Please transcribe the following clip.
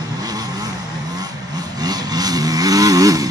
(no speech)